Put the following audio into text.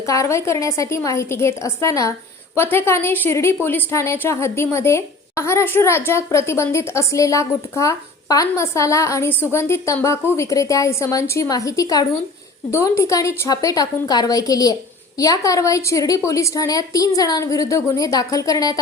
कारवाई करण्यासाठी माहिती घेत असताना पथकाने शिर्डी पोलीस ठाण्याच्या हद्दीमध्ये महाराष्ट्र राज्यात प्रतिबंधित असलेला गुटखा, पान मसाला आणि सुगंधित तंबाखू विक्रेत्या इसमांची माहिती काढून दोन ठिकाणी छापे टाकून कारवाई केली आहे. या कारवाईत शिर्डी पोलीस ठाण्यात तीन जणांविरुद्ध गुन्हे दाखल करण्यात.